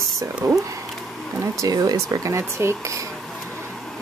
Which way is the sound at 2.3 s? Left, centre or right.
Right.